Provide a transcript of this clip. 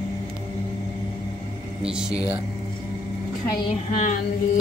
มีเชื้อ ไข่ห่านหรือ